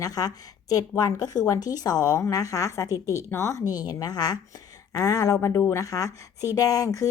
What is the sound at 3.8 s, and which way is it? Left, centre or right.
A woman's voice, left.